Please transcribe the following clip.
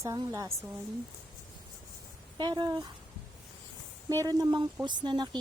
Lason. Pero meron namang post na nakita.